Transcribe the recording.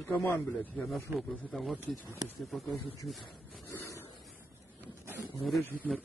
Наркоман, блядь, я нашел просто там в аптечке, сейчас тебе покажу, что это. Говоришь,.